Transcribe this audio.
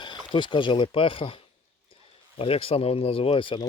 Хтось каже лепеха. А як саме воно називається?